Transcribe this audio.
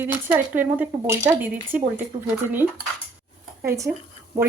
দিয়ে দিচ্ছি, আর একটু এর মধ্যে একটু বড়িটা দিয়ে দিচ্ছি, বড়িটা একটু ভেজে নিই। এই যে বড়ি।